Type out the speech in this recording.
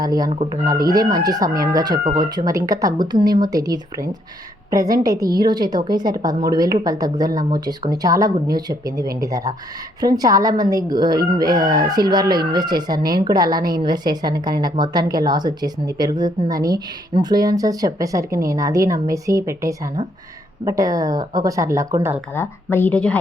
అనుకుంటున్నారు, ఇదే మంచి సమయంగా చెప్పుకోవచ్చు. మరి ఇంకా తగ్గుతుందేమో తెలియదు ఫ్రెండ్స్. ప్రజెంట్ అయితే ఈ రోజు అయితే ఒకేసారి 13,000 రూపాయలు తగ్గుదల నమోదు చేసుకుని చాలా గుడ్ న్యూస్ చెప్పింది వెండి ధర. ఫ్రెండ్స్, చాలామంది సిల్వర్లో ఇన్వెస్ట్ చేశాను. నేను కూడా అలానే ఇన్వెస్ట్ చేశాను, కానీ నాకు మొత్తానికి లాస్ వచ్చేసింది. పెరుగుతుందని ఇన్ఫ్లుయెన్సర్స్ చెప్పేసరికి నేను అది నమ్మేసి పెట్టేశాను. బట్ ఒకసారి లక్ ఉండాలి కదా. మరి ఈరోజు.